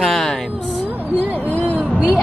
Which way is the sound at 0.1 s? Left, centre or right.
Centre.